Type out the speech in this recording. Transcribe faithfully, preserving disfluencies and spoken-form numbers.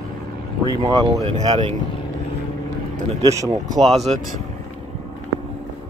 Remodel and adding an additional closet.